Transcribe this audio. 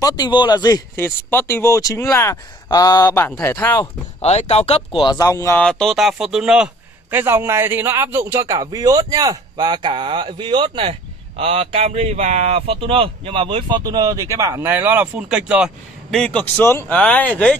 Sportivo là gì? Thì Sportivo chính là bản thể thao đấy, cao cấp của dòng Toyota Fortuner. Cái dòng này thì nó áp dụng cho cả Vios nhá, và cả Vios này, Camry và Fortuner. Nhưng mà với Fortuner thì cái bản này nó là full kịch rồi, đi cực sướng. Đấy, ghế.